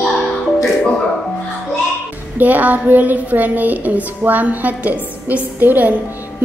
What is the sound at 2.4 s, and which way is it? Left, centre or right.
A woman's voice, right.